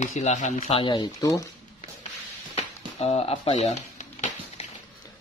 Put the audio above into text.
Kondisi lahan saya itu apa ya?